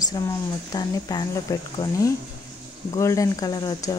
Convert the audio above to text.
మిశ్రమం మొత్తాన్ని ప్యాన్లో పెట్టుకొని గోల్డెన్ కలర్ వచ్చే.